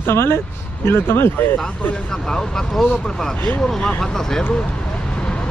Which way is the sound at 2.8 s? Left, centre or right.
Centre.